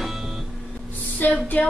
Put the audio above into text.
So don't.